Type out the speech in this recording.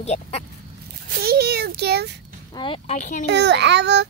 Get. You give I can't even. Whoever.